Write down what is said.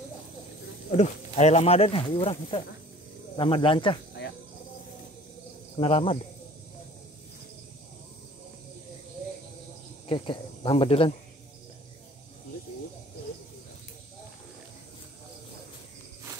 Aduh, aya lamadan ya, ieu urang kita. Lamad lancah. Aya. Kena lamad. Oke, lamad duluan.